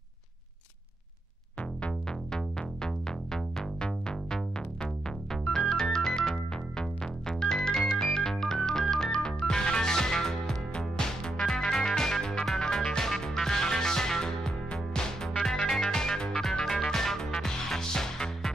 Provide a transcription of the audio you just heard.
(no speech)